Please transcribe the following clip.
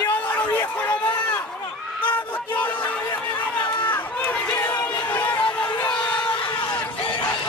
¡Teodoro viejo nomás! ¡Vamos, Teodoro viejo nomás!